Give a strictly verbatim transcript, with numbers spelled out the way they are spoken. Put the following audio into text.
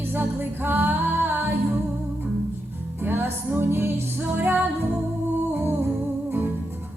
Закликають ясну ніч зоряну.